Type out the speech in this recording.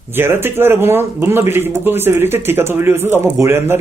Yaratıklara bununla birlikte, bu kılıçla birlikte tek atabiliyorsunuz ama golemler.